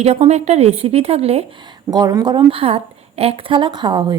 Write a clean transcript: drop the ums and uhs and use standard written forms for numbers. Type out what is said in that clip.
এরকম একটা রেসিপি থাকলে গরম গরম ভাত এক থালা খাওয়া হয়ে।